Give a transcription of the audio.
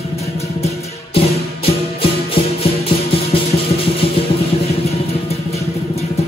(no speech)